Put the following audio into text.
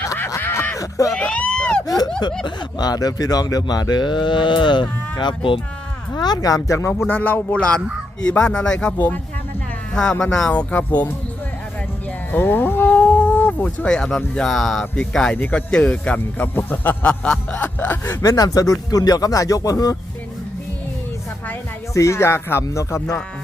มาเด้อพี่น้องเด้อมาเด้อครับผมฮาดงามจากน้องผู้นั้นเล่าโบราณที่บ้านอะไรครับผม บ้านท่ามะนาว ท่ามะนาวครับผม ช่วยอรัญญา โอ้ผู้ช่วยอนัญญาปีไก่นี่ก็เจอกันครับผม แม่นำสะดุดกุนเดียวกับนายกวะเฮ้อ เป็นพี่สะใภ้นายก สียาคำเนาะครับเนาะ